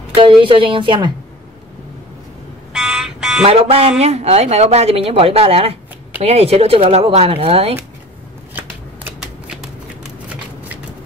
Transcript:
Tôi đi chơi cho anh em xem này. Máy báo 3 em nhé. Đấy, máy báo 3 thì mình sẽ bỏ đi 3 lá này. Mình để chế độ chơi báo lá vào bài mà đấy.